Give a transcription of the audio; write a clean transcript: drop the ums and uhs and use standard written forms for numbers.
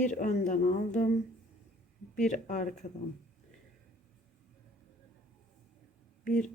Bir önden aldım, bir arkadan, bir.